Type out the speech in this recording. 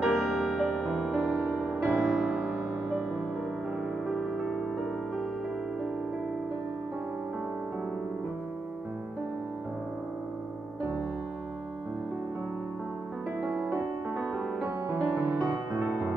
(no speech)